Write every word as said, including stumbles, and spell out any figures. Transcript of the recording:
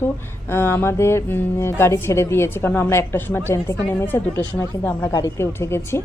আমাদের গাড়ি ছেড়ে দিয়েছে, কারণ আমরা একটার সময় ট্রেন থেকে নেমেছি, দুটোর সময় কিন্তু আমরা গাড়িতে উঠে গেছি।